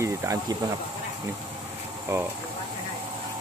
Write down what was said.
ที่ติดตามคลิปนะครับนี่ ก็